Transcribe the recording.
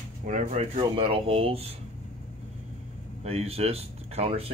Whenever I drill metal holes, I use this, the countersink.